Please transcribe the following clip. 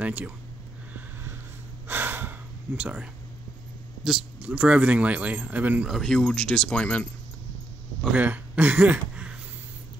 Thank you. I'm sorry. Just for everything lately. I've been a huge disappointment. Okay.